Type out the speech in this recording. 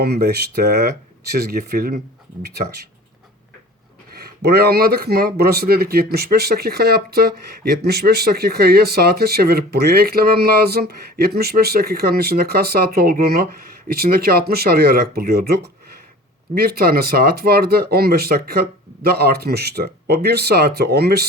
15'te çizgi film biter. Burayı anladık mı? Burası dedik 75 dakika yaptı. 75 dakikayı saate çevirip buraya eklemem lazım. 75 dakikanın içinde kaç saat olduğunu içindeki 60 arayarak buluyorduk. Bir tane saat vardı. 15 dakikada artmıştı. O bir saati 15